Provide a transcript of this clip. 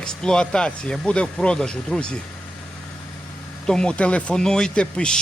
Експлуатація буде в продажу, друзі. Тому телефонуйте, пишіть.